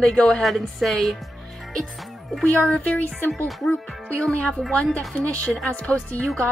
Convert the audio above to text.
They go ahead and say, we are a very simple group. We only have one definition as opposed to you guys.